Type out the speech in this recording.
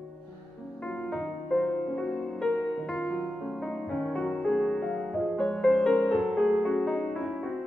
(no speech)